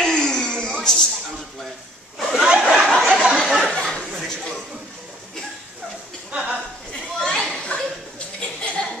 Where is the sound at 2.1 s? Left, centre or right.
Centre.